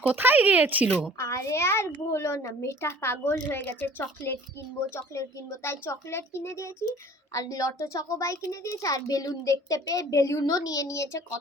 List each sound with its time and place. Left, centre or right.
0.1 s speech: right
1.2 s a child's voice: left
7.3 s a child's voice: left